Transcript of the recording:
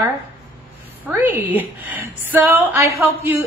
Free. So I hope you